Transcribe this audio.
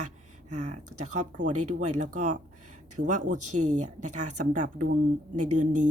จากครอบครัวได้ด้วย แล้วก็ถือว่าโอเคนะคะสำหรับดวงในเดือนนี้